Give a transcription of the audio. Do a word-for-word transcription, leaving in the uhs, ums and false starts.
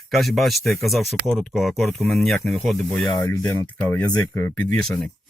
Каже, бачите, казав, що коротко, а коротко в мене ніяк не виходить, бо я людина така, язик е, підвішений.